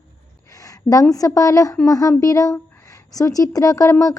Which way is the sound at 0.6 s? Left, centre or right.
Left.